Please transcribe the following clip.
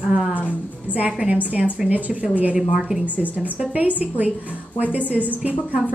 acronym stands for Niche Affiliated Marketing Systems. But basically, what this is, is people come from